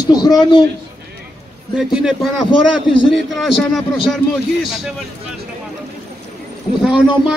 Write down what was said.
Του χρόνου με την επαναφορά της ρήτρας αναπροσαρμογής που θα ονομάζεται.